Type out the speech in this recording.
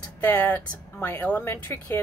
That my elementary kid